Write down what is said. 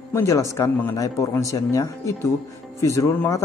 Menjelaskan mengenai perkongsiannya itu, Fizrul mengatakan.